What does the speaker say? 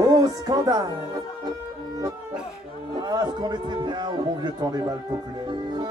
Au scandale. Ah, ce qu'on était bien au bon vieux temps des bals populaires.